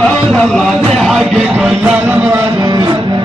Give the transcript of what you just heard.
الله بحق كل الأمراض.